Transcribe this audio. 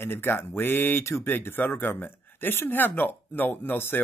And they've gotten way too big, the federal government. They shouldn't have no say.